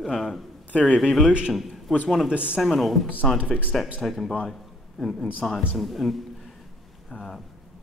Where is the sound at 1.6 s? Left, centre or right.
Centre.